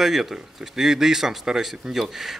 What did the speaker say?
Советую. То есть, да и сам стараюсь это не делать.